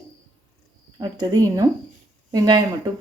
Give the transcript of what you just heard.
அடுத்தது இன்னும் வெங்காயம் மட்டும்.